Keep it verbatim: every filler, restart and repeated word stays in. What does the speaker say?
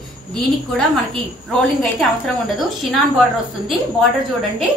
దీనికి కూడా మనకి రోలింగ్ అయితే అవసరం ఉండదు. షినాన్ బార్డర్ వస్తుంది. బార్డర్ చూడండి.